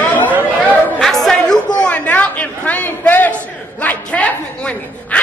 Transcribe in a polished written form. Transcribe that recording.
I say you going out in plain fashion, like Catholic women. I